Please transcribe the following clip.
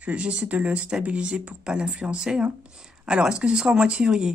J'essaie de le stabiliser pour pas l'influencer. Hein. Alors, est-ce que ce sera au mois de février?